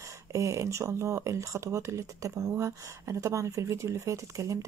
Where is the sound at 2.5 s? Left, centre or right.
Right.